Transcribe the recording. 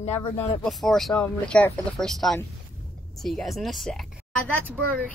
Never done it before, so I'm gonna try it for the first time. See you guys in a sec. That's Burger.